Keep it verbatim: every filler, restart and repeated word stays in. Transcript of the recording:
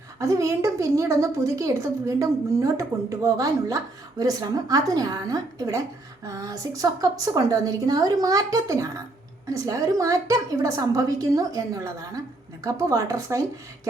അത് വീണ്ടും പിന്നീടൊന്ന് പുതുക്കിയെടുത്ത് വീണ്ടും മുന്നോട്ട് കൊണ്ടുപോകാനുള്ള ഒരു ശ്രമം, അതിനാണ് ഇവിടെ six of cups കൊണ്ടുവന്നിരിക്കുന്നത്. ആ ഒരു മാറ്റത്തിനാണ്, മനസ്സിലായ? ഒരു മാറ്റം ഇവിടെ സംഭവിക്കുന്നു എന്നുള്ളതാണ്. Cup water sign.